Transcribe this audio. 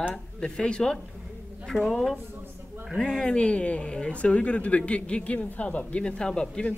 The face what? Programming. So we're gonna do the give him thumb up, give him thumb up, give him.